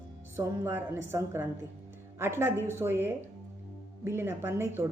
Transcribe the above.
સોમવાર અને સંક્રાંતિ, આટલા દિવસોએ બીલીના પાન નહીં તોડવા.